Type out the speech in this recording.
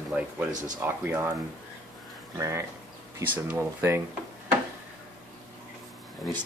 Like, what is this, Aqueon piece of little thing. And he's